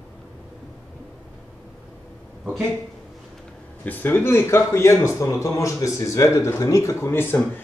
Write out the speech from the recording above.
Ok? Jeste videli kako jednostavno to može da se izvede? Dakle, nikako nisam